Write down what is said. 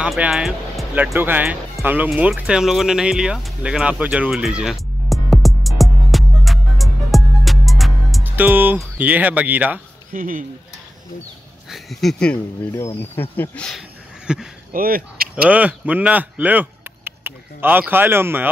यहाँ पे आए हैं, लड्डू खाए हैं। हम लोग मूर्ख थे, हम लोगों ने नहीं लिया, लेकिन आप लोग ज़रूर लीजिए। तो ये है बगीरा। वीडियो बना। ओए। मुन्ना ले आओ, खा लो हम।